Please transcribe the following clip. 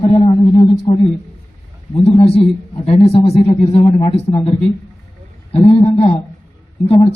సౌకర్యాలను వినియోగించుకొని ముందుకు నడిచి ఆ డ్రైనేజ్ సమస్య ఇట్లా తీర్చామని మాటిస్తున్నా అందరికీ. అదేవిధంగా ఇంకా మన.